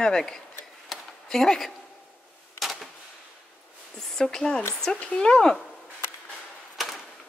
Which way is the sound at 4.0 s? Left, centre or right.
Centre.